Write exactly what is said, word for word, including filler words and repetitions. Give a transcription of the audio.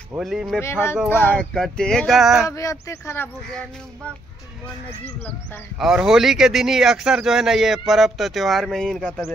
होली में फगवा कटेगा। तबीयत खराब हो गया, बहुत अजीब लगता है। और होली के दिन ही अक्सर जो है ना ये पर्व तो त्योहार में ही इनका तबीयत।